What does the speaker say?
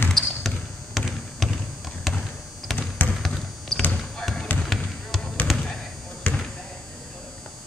All right, what do you think, girl? What you back and forth, back. Let's go.